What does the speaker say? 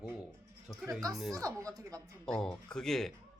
적혀 그래, 있는 가스가 뭐가 되게 많던데. 어, 그게.